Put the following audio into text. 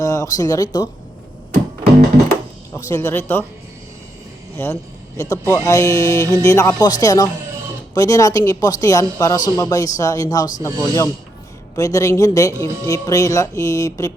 Auxiliary 2. Auxiliary 2. Ayan. Ito po ay hindi nakaposte, ano. Pwede nating i-poste yan para sumabay sa in-house na volume. Pwede ring hindi, i-pre.